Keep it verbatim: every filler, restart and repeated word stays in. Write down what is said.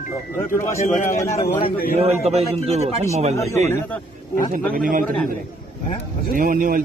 प्रवासी भनेको एनआरएन भनेको के हो र उनीहरूलाई नेपाली तपाईँ जुन किन चाहिँ त्यो छ नि मोबाइल त्यही होइन? पार्टिसिपेट गरियो भनेर त माग्न त तपाईँ नेपाली त छ नि। नेवाली नेवाली।